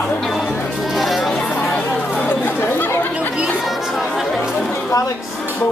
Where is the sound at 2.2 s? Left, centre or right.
Left.